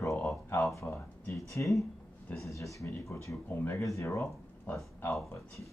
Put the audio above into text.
Of alpha dt. This is just going to be equal to omega 0 plus alpha t.